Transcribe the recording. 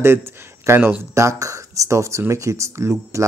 Added kind of dark stuff to make it look black.